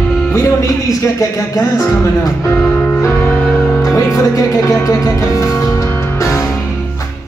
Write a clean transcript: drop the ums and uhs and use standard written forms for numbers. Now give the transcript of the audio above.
We don't need these guys coming up. Wait for the.